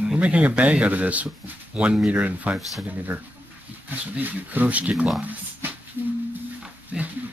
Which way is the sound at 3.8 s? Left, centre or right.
Right.